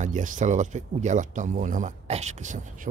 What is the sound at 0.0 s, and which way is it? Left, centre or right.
Speech, right.